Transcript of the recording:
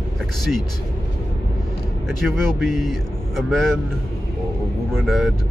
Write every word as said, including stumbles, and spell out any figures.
Exceed. And you will be a man or a woman.